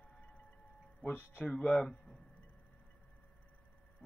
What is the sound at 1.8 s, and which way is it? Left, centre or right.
Speech, centre.